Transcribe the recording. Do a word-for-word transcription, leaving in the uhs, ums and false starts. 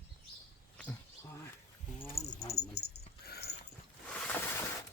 ฮ้อนฮ้อนมัน